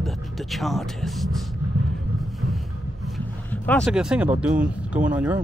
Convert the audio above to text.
The Chartists. That's a good thing about going on your own.